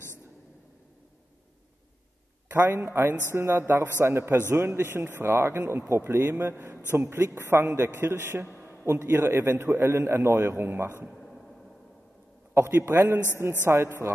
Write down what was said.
Kein Einzelner darf seine persönlichen Fragen und Probleme zum Blickfang der Kirche und ihrer eventuellen Erneuerung machen. Auch die brennendsten Zeitfragen.